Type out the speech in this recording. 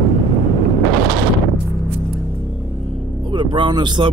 A little bit of brownness left.